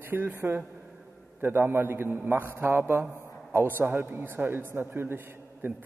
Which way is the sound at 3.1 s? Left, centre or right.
Left.